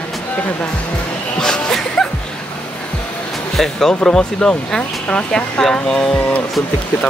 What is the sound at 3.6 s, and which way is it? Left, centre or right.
Speech, centre.